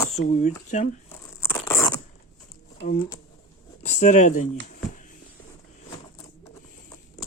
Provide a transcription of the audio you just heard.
Псуються. Всередині.